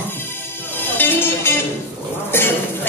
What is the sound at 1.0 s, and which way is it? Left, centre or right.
Music, left.